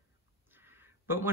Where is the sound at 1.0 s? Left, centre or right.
Centre.